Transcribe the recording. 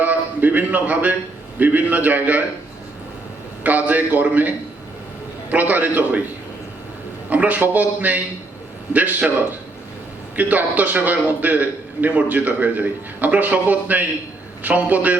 বিভিন্নভাবে বিভিন্ন জায়গায় কাজে কর্মে প্রতারিত হই। আমরা শপথ নেই দেশ সেবার, কিন্তু আত্মসেবার মধ্যে নিমজ্জিত হয়ে যাই। আমরা শপথ নেই সম্পদের।